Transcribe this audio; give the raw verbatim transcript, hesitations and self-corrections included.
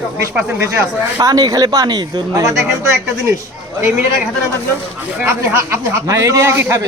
বিশ পার্সেন্ট ভেসে আছে। পানি খালি পানি, দুধ নাই। বাবা দেখেন তো একটা জিনিস, এই মিনিট আগে হাতে না থাকবেন আপনি হা- আপনি হাত না, এটা কি খাবে?